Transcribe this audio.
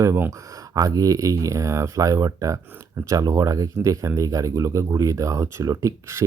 এবং আগে এই ফ্লাইওভারটা চালু হওয়ার আগে কিন্তু এখান দিয়ে গাড়িগুলোকে ঘুরিয়ে দেওয়া হচ্ছিল। ঠিক সেই।